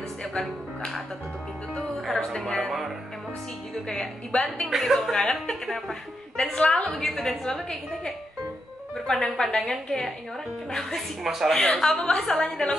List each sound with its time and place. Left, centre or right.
0.2 s music: centre
3.9 s a woman's voice: centre
4.6 s a woman's voice: centre
5.1 s a woman's voice: centre